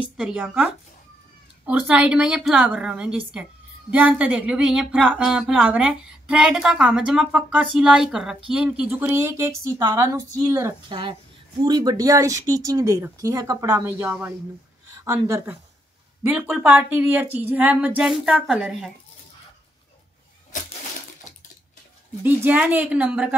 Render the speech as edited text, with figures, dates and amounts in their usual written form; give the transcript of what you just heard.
इस तरिया का। और साइड में ये फ्लावर रहेंगे इसके, ध्यान से देख लो भाई, ये फ्लावर है, थ्रेड का काम है, जमा पक्का सिलाई कर रखी है इनकी, जो एक एक सितारा नु सील रखा है, पूरी बढ़िया वाली स्टिचिंग दे रखी है कपड़ा में, या वाली नु अंदर तक बिल्कुल पार्टी वियर चीज है। मजेंटा कलर है, डिजाइन एक नंबर का।